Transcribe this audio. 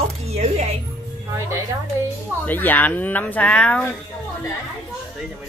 Gì dữ vậy? Thôi để đó đi. Để dành năm sau.